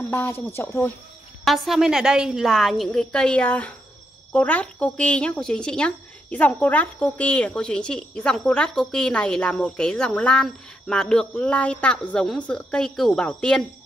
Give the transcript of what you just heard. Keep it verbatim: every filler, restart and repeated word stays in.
Ba cho một chậu thôi. À, sang bên này đây là những cái cây uh, Korat Koki nhá cô chú anh chị nhá. Cái dòng Korat Koki này cô chú anh chị, cái dòng Korat Koki này là một cái dòng lan mà được lai tạo giống giữa cây cửu bảo tiên.